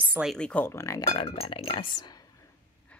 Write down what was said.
Slightly cold when I got out of bed, I guess.